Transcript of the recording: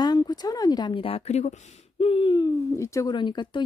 19,000원이랍니다. 그리고 이쪽으로 오니까 또.